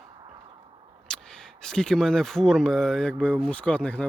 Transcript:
Скільки в мене форм якби, мускатних на